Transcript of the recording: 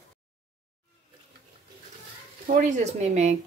थोड़ी सी इसमें मैं